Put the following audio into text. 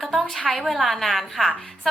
ก็ต้องใช้เวลานานค่ะ